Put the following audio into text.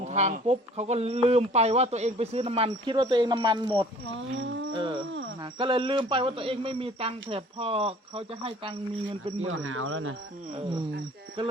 ทางปุ๊บเขาก็ลืมไปว่าตัวเองไปซื้อน้ำมัน คิดว่าตัวเองน้ำมันหมด เออนะก็เลยลืมไปว่าตัวเองไม่มีตังค์ แต่พอเขาจะให้ตังค์มีเงินเป็นหมื่น เปรี้ยวหาวแล้วนะ เออ ก็